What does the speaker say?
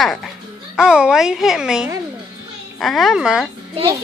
Oh, why are you hitting me? Hammer. A hammer?